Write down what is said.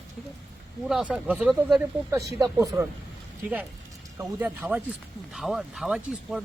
ठीक आहे. पुरा असा घसरतच जाते पोट्टा सीधा पसरत. ठीक आहे का? उद्या धावाची स्पर्धा.